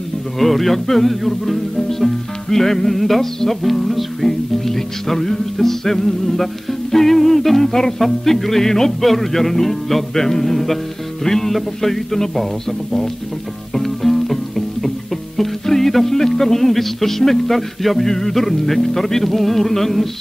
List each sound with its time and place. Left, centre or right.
0.4 s speech: centre
1.8 s music: centre
7.7 s speech: centre
10.5 s music: centre
11.2 s speech: centre
13.7 s music: centre
16.2 s speech: centre